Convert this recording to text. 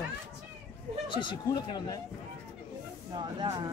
Sei sicuro che non è? No, dai.